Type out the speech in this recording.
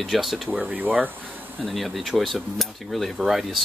Adjust it to wherever you are, and then you have the choice of mounting really a variety of